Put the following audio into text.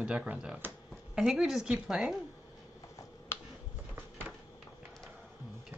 The deck runs out. I think we just keep playing. Okay.